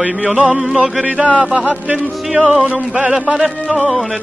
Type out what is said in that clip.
Poi mio nonno gridava: attenzione, un bel panettone.